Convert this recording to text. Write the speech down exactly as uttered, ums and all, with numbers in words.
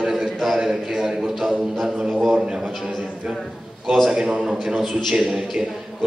Refertare perché ha riportato un danno alla cornea, faccio un esempio, cosa che non, che non succede perché.